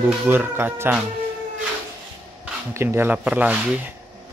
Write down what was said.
Bubur kacang. Mungkin dia lapar lagi.